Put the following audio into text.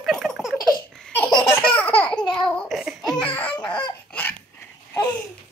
No. No.